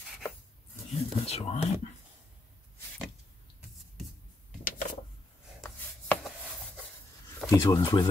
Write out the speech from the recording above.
Yeah, that's all right. These ones with